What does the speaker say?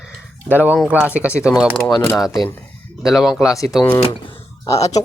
Dalawang klase kasi ito mga bro ano natin. Dalawang klase itong at yung